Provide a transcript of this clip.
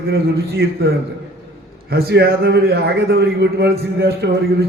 ಅದು ರುಚಿ ಇರ್ತದಂತೆ. ಹಸಿವೆ ಆದವರಿಗೆ ಆಗದವರಿಗೆ ಊಟ ಮಾಡಿಸಿದ್ರೆ ಅಷ್ಟು ಅವರಿಗೆ ರುಚಿ.